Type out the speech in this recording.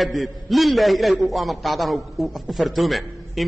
Lilaahi ilahay uu amar qaadana u fartooma.